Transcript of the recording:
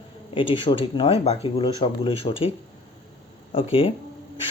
এটি সঠিক নয়, বাকিগুলো সবগুলোই সঠিক। ওকে।